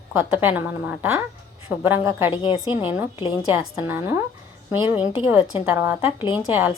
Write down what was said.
కొత్త పెనం అనమాట. శుభ్రంగా కడిగేసి నేను క్లీన్ చేస్తున్నాను. మీరు ఇంటికి వచ్చిన తర్వాత క్లీన్ చేయాల్సి.